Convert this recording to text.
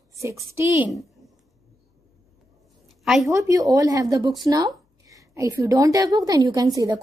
16. I hope you all have the books now. If you don't have book, then you can see the